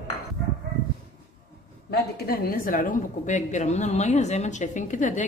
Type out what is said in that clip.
بعد كده هننزل عليهم بكوبايه كبيرة من المية زي ما أنتم شايفين كده. ده.